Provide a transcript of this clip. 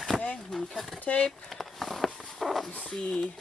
Okay, when you cut the tape, you see